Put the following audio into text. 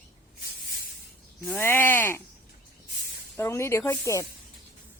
แม่ ตรงนี้เดี๋ยวค่อยเก็บ